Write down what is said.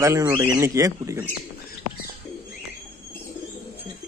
கடலினோட எண்ணிக்கையை கூட்டிக்கணும்.